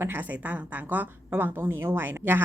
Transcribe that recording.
ปัญหาสายตาต่างๆ ก็ระวังตรงนี้เอาไว้อย่าหา